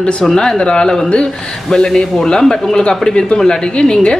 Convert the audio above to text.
சொன்னால் இந்த இறாலை வந்து வெள்ளெண்ணெயே போடலாம். பட் உங்களுக்கு அப்படி விருப்பம் இல்லாட்டிக்கு நீங்கள்